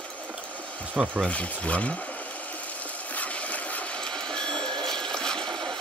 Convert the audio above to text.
Yes, my friends, it's run.